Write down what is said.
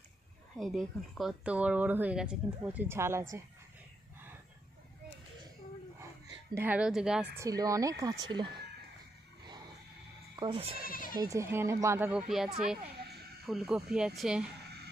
এই দেখুন কত বড় বড় হয়ে গেছে, কিন্তু প্রচুর ঝাল আছে। ঢ্যাঁড়স গাছ ছিল, অনেক গাছ ছিল। কত এই যে এখানে বাঁধাকপি আছে, ফুলকপি আছে।